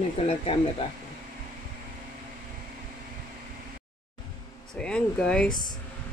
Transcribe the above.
Ko lang camera ko. So, ayan guys.